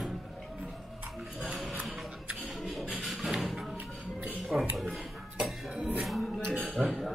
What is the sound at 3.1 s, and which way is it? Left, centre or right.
Music, centre.